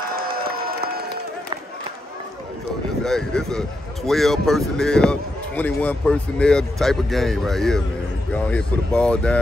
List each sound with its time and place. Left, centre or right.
0.1 s applause: right
3.0 s speech: centre